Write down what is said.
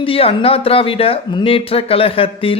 இந்திய அண்ணா திராவிட முன்னேற்றக் கழகத்தில்.